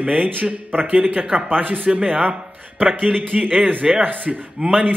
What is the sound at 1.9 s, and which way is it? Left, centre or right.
Speech, right.